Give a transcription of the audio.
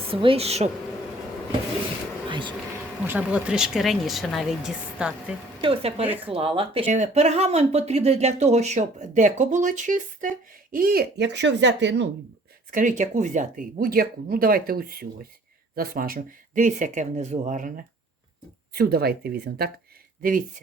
Вийшов. Ай, можна було трішки раніше навіть дістати. Ось я переклала. Пергамент потрібний для того, щоб деко було чисте. І якщо взяти, ну, скажіть, яку взяти? Будь-яку. Ну, давайте оцю ось засмажу. Дивіться, яке внизу гарне. Цю давайте візьмемо, так? Дивіться.